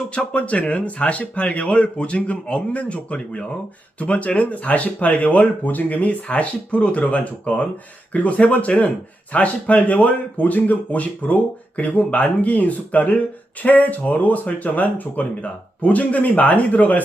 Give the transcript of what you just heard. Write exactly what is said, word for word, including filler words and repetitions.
첫 번째는 사십팔 개월 보증금 없는 조건이고요. 두 번째는 사십팔 개월 보증금이 사십 퍼센트 들어간 조건, 그리고 세 번째는 사십팔 개월 보증금 오십 퍼센트 그리고 만기 인수가를 최저로 설정한 조건입니다. 보증금이 많이 들어갈